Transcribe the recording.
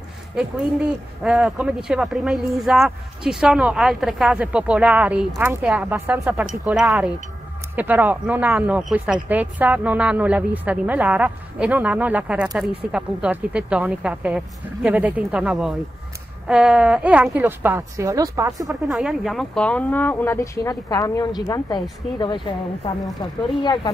E quindi, come diceva prima Elisa, ci sono altre case popolari, anche abbastanza particolari, che però non hanno questa altezza, non hanno la vista di Melara e non hanno la caratteristica appunto architettonica che vedete intorno a voi. E anche lo spazio perché noi arriviamo con una decina di camion giganteschi, dove c'è un camion sartoria, il